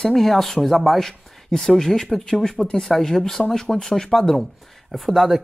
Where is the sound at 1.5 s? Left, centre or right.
Centre.